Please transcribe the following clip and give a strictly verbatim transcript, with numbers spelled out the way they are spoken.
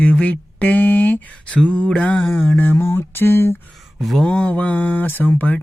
விட்டேன் சூடான மூச்சு ஓ வாசம்.